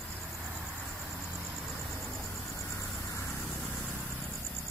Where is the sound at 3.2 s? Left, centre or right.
Left.